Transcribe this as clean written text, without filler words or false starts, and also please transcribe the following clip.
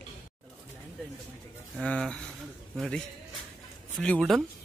ನೋಡಿ, fully wooden.